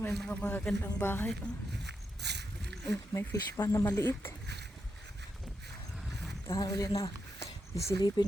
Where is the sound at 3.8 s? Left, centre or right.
Left.